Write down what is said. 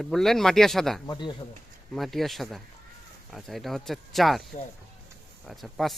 বললেন মাটিয়া সাদা। মাটিয়া সাদা। মাটিয়া সাদা। আচ্ছা, এটা হচ্ছে 4। আচ্ছা, 5।